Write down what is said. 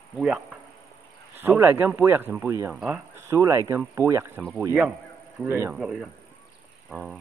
Puyak。苏来跟布亚什么不一样？啊？苏来跟布亚什么不一样？一样，苏来一样。一样。哦。